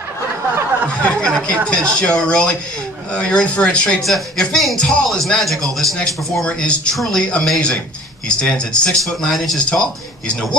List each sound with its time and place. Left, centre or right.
1.0 s a sound: centre
1.7 s speech: centre
9.7 s speech: centre